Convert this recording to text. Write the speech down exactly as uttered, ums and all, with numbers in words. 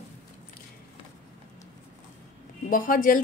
बहुत जल्द।